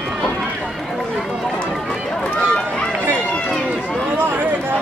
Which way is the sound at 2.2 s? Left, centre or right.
Left.